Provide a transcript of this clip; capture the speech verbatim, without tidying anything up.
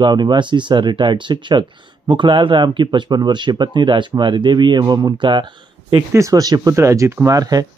गांव निवासी सह रिटायर्ड शिक्षक मुखलाल राम की पचपन वर्षीय पत्नी राजकुमारी देवी एवं उनका इकतीस वर्षीय पुत्र अजीत कुमार है।